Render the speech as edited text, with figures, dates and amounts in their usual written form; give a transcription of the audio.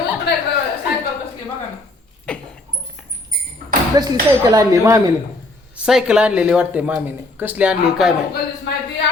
Cycle कसली बघा ना. कसली सायकल आणली मामीने? सायकल आणलेली वाटते मामीने. कसली आणली काय माहिती. गलीच नाही ती.